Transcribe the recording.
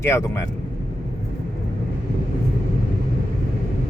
แก้วตรงนั้น